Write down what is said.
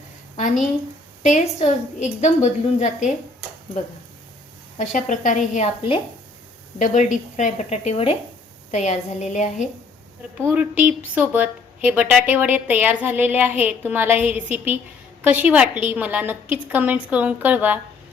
आणि टेस्ट एकदम बदलून जाते. बघा, अशा प्रकारे हे आपले double deep fry बटाटे वडे तयार झालेले आहे. भरपूर टिपसोबत हे बटाटे वडे तयार झालेले आहे. तुम्हाला ही रेसिपी कशी वाटली, मला नक्कीच कमेंट्स करून कळवा.